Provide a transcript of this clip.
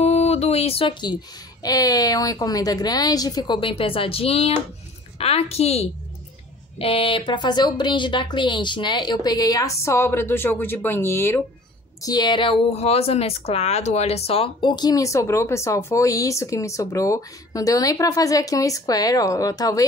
Tudo isso aqui. É uma encomenda grande, ficou bem pesadinha. Aqui, para fazer o brinde da cliente, né? Eu peguei a sobra do jogo de banheiro, que era o rosa mesclado, olha só. O que me sobrou, pessoal, foi isso que me sobrou. Não deu nem pra fazer aqui um square, ó. Talvez.